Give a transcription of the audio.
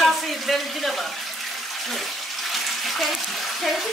Nasıl benimkine bak. Seninki.